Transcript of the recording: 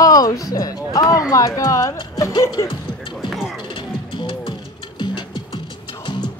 Oh shit. Oh my god.